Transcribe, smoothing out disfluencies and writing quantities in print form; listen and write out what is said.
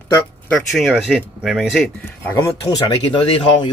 剁剁穿佢先，明唔明先？嗱，咁通常你見到啲湯魚。